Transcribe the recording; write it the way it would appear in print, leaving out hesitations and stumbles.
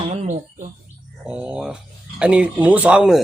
มันหมกอยู่ อ๋อ อันนี้หมูสองมื้อ